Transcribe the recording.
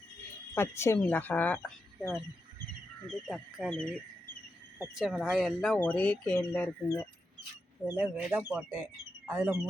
பச்சை மிளகாய், இது தக்காளி, பச்சை மிளகாய் எல்லாம் ஒரே கேனில் இருக்குங்க. இதில் விதை போட்டேன். அதில்.